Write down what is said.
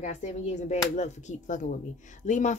Got 7 years in bad luck for keep fucking with me. Leave my